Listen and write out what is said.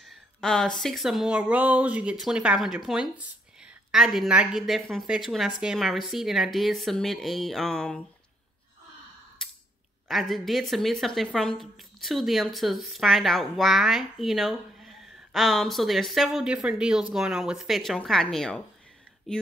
Six or more rolls, you get 2,500 points. I did not get that from Fetch when I scanned my receipt, and I did submit a I did submit something from to them to find out why, you know. So there are several different deals going on with Fetch on Cottonelle.